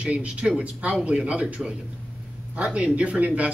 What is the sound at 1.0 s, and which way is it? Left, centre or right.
Speech, centre.